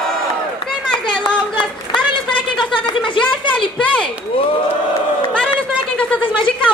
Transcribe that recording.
Sem mais delongas, barulhos para quem gostou das rimas de FLP! Barulhos para quem gostou das rimas de